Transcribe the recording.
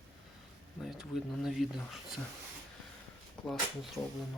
Навіть видно на відео, що це класно зроблено.